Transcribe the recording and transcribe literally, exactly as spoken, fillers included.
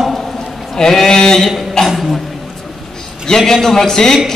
Eh, ye viendo Mexic.